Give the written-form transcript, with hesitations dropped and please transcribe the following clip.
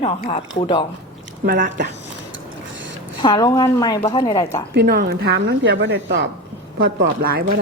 น้องค่ะปูดอง มาละจ้ะ หาโรงงานใหม่บ่ทันได้ได้จ้ะ พี่น้องถามตั้งเทียบ่ได้ตอบ พอตอบหลายบ่